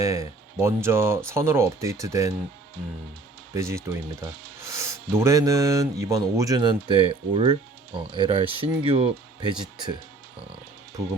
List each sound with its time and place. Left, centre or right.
0.0 s speech: centre
3.5 s speech: centre
4.8 s speech: centre